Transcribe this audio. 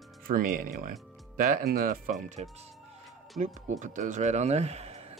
For me anyway. That and the foam tips. Bloop, we'll put those right on there.